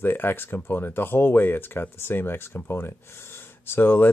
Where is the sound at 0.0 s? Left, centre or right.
Left.